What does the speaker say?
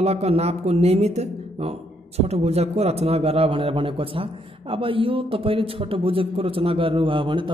तलको नापको नियमित षट्भुजको रचना गर भनेर भनेको छ। अब यो तपाईले षट्भुजको रचना गर्नुभयो भने।